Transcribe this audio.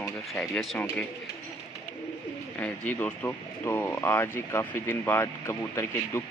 होंगे, खैरियत से होंगे। जी दोस्तों, तो आज काफ़ी दिन बाद कबूतर के दुख।